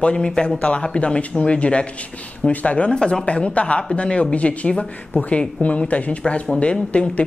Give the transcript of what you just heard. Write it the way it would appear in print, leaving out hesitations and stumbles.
Pode me perguntar lá rapidamente no meu direct no Instagram, né? Fazer uma pergunta rápida, né? Objetiva, porque como é muita gente para responder, não tem um tempo.